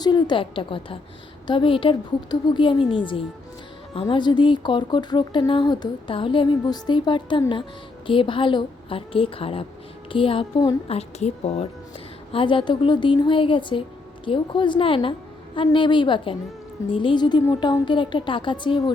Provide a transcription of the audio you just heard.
প্রচলিত একটা কথা, তবে এটার ভুক্তভোগী আমি নিজেই। আমার যদি এই কর্কট রোগটা না হতো তাহলে আমি বুঝতেই পারতাম না কে ভালো আর কে খারাপ, কে আপন আর কে পর। আজ এতগুলো দিন হয়ে গেছে, কেউ খোঁজ নেয় না, আর নেবেই বা কেন? নিলেই যদি মোটা অঙ্কের একটা টাকা চেয়ে।